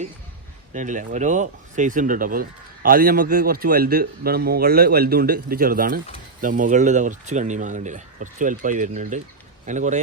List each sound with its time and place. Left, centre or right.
0.7 s speech: right